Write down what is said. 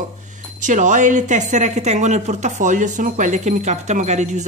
Ce l'ho, e le tessere che tengo nel portafoglio sono quelle che mi capita magari di usare.